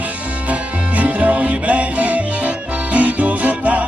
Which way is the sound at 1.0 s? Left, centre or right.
Right.